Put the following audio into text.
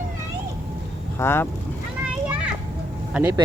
ครับ อะไรอ่ะ อันนี้เป็น